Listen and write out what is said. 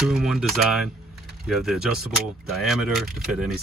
2-in-1 design. You have the adjustable diameter to fit any